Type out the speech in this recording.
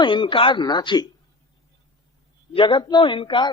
ઇનકાર નથી, જગતનો ઇનકાર.